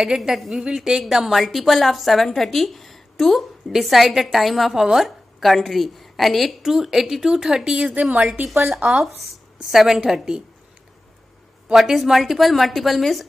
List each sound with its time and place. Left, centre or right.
0.0 s a woman's voice: centre
7.9 s a woman's voice: right
8.9 s speech: centre
11.7 s a woman's voice: centre